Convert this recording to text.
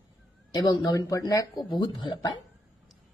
ଏବଂ ନବୀନ ପଟ୍ଟନାୟକକୁ ବହୁତ ଭଲ ପାଏ।